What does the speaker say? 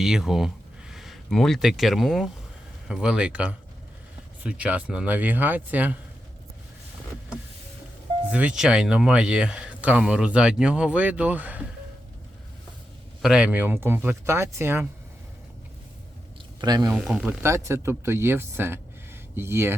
Пробігу. Мультикермо, велика сучасна навігація. Звичайно, має камеру заднього виду, преміум комплектація. Преміум комплектація, тобто є все. Є.